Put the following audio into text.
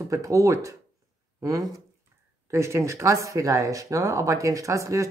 Bedroht. Hm? Durch den Stress vielleicht, ne? Aber den Stress löst